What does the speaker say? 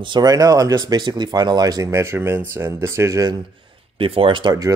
So right now I'm just basically finalizing measurements and decision before I start drilling.